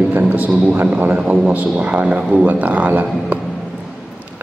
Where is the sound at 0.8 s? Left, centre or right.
Right.